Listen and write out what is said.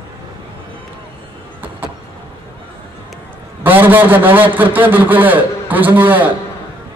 बार बार धन्यवाद करते हैं बिल्कुल पूजनीय।